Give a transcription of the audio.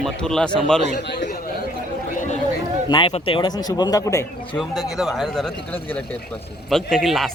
मथुरला सांभाळून नाही, फक्त एवढा सांग, शुभमदा कुठे? शिवम तर गेला बाहेर जरा, तिकडेच गेला टेप पासून. बघ कशी लास्ट.